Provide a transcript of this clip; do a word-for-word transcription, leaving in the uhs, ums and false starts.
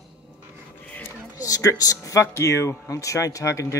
Scr- fuck you. I'll try talking to.